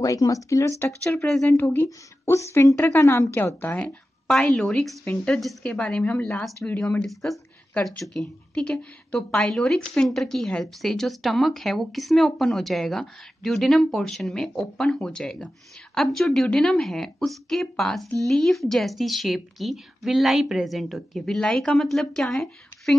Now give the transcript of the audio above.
एक muscular structure present होगी। उस स्फिंक्टर का नाम क्या होता है? पाइलोरिक स्फिंक्टर, जिसके बारे में हम लास्ट वीडियो में डिस्कस कर चुके हैं। ठीक है, तो पाइलोरिक स्फिंक्टर की हेल्प से जो स्टमक है वो किस में ओपन हो जाएगा? ड्यूडेनम पोर्शन में ओपन हो जाएगा। अब जो ड्यूडेनम है उसके पास लीफ जैसी शेप की विलाई प्रेजेंट होती है। विलाई का मतलब क्या है?